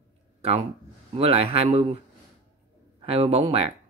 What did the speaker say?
Cộng với lại 24 bạc.